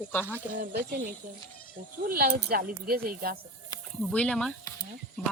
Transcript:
পোকা হাঁটে। বেঁচে নিতে প্রচুর লাগে জালি দিয়েছে এই গাছে। বুঝলে মা?